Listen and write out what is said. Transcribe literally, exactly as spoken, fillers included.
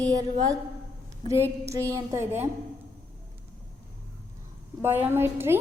Grade three ಅಂತ ಇದೆ. Biometry.